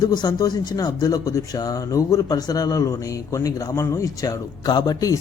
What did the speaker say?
అందుకు సంతోషించిన అబ్దుల్లా కుతుబ్ షా నూగూరు పరిసరాలలోని కొన్ని గ్రామాలను ఇచ్చాడు. కాబట్టి ఈ